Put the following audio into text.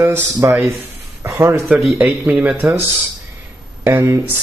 by 138 mm and